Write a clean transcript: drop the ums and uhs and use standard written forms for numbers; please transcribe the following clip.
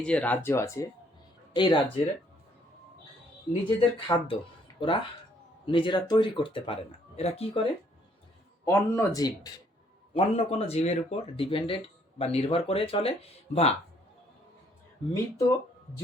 যে রাজ্য আছে, এই রাজ্যের নিজেদের খাদ্য ওরা নিজেরা তৈরি করতে পারে না। এরা কি করে? অন্য জীব, অন্য কোনো জীবের উপর ডিপেন্ডেন্ট বা নির্ভর করে চলে, বা মৃত।